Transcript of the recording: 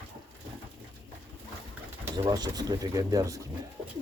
Zobaczę w sklepie gębiarskim.